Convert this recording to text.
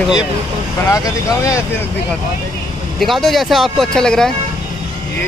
ये बना के दिखाऊं या ऐसे दिखा दूं? दिखा दो जैसा आपको अच्छा लग रहा है। ये।